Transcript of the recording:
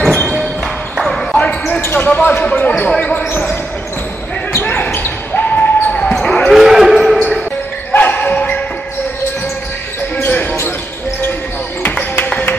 Aj, Krystian, dawajcie do niego!